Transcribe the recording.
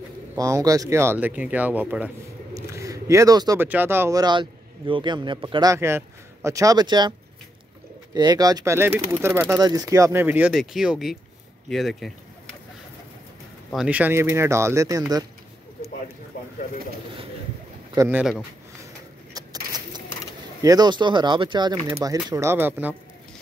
पाँव का इसके हाल देखें क्या हुआ पड़ा। ये दोस्तों बच्चा था ओवरऑल जो कि हमने पकड़ा। खैर अच्छा बच्चा है। एक आज पहले भी कबूतर बैठा था जिसकी आपने वीडियो देखी होगी। ये देखें पानी शानी अभी इन्हें डाल देते हैं अंदर, करने लगा। ये दोस्तों हरा बच्चा आज हमने बाहर छोड़ा हुआ है अपना।